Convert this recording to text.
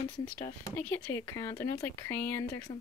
And stuff. I can't say crayons. I know it's like crayons or something.